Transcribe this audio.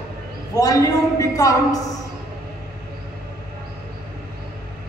Volume becomes